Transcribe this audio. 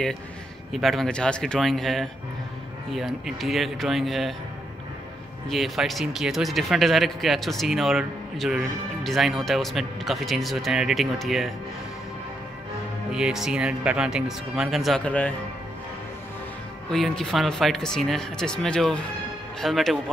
ये बैटमैन के जहाज़ की ड्राइंग है, ये इंटीरियर की ड्राइंग है, ये फाइट सीन की है। थोड़ी सी डिफरेंट है ज़ाहिर है, क्योंकि एक्चुअल सीन और जो डिज़ाइन होता है उसमें काफ़ी चेंजेस होते हैं, एडिटिंग होती है। ये एक सीन है, Batman think Superman का इंतज़ार कर रहा है। और ये उनकी फाइनल फाइट का सीन है। अच्छा, इसमें जो हेलमेट है वो बहुत।